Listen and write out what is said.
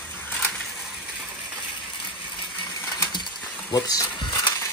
Whoops.